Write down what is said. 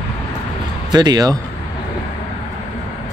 Video.